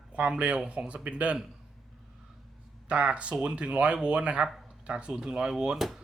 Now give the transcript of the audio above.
ความเร็วของ spindle จาก 0 ถึง 100 โวลต์นะครับ จาก 0 ถึง 100 โวลต์